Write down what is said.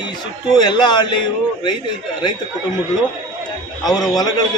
ಈ ಸುತ್ತು ಎಲ್ಲ ಹಳ್ಳಿಯು ರೈತ ಕುಟುಂಬಗಳು ಅವರ ಹೊಲಗಳಿಗೆ.